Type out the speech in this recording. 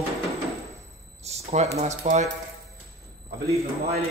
It's quite a nice bike. I believe the mileage